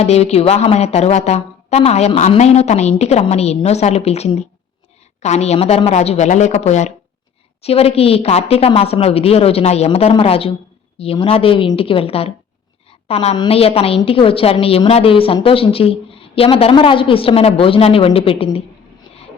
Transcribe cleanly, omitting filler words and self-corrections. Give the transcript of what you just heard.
దేవికి వివాహమైన తరువాత తన అన్నయ్యను తన ఇంటికి రమ్మని ఎన్నోసార్లు పిలిచింది. కానీ యమధర్మరాజు వెళ్ళలేకపోయారు. చివరికి ఈ కార్తీక మాసంలో విధియ రోజున యమధర్మరాజు యమునాదేవి ఇంటికి వెళ్తారు. తన అన్నయ్య తన ఇంటికి వచ్చారని యమునాదేవి సంతోషించి యమధర్మరాజుకు ఇష్టమైన భోజనాన్ని వండిపెట్టింది.